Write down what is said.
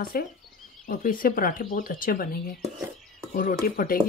से, और फिर इससे पराठे बहुत अच्छे बनेंगे और रोटी फटेगी।